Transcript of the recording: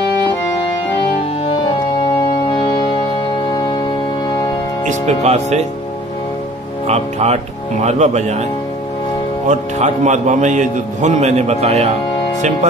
इस प्रकार से आप ठाट मारवा बजाएं। और ठाट मारवा में ये जो धुन मैंने बताया सिंपल।